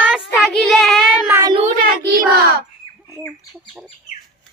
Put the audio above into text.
গছ থাকিলেহে মানুহ থাকিব।